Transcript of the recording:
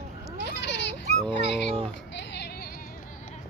Oh.